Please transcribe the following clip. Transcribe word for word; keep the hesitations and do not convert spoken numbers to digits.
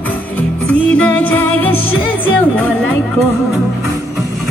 记得这个世界我来过。